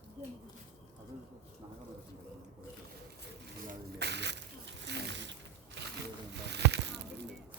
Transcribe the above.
അത് നാഗമരത്തിന്റെ.